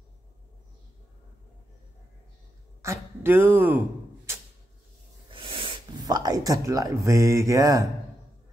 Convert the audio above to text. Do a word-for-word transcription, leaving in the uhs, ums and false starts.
Adu. Vãi thật, lại về kìa.